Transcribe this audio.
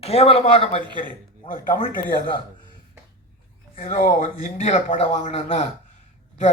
கேவலமாக மதிக்கிறேன். உனக்கு தமிழ் தெரியாதா? ஏதோ இந்தியில் படம் வாங்கினேன்னா.